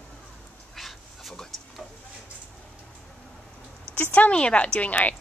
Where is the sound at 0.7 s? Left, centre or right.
Centre.